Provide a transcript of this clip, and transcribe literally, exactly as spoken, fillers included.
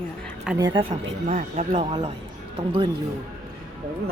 อันเนี้ยถ้าสั่งเผ็ดมาก รับรองอร่อย ต้องเบิ้ลอยู่